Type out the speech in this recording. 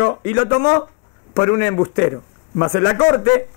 Y lo tomó por un embustero. Mas en la corte.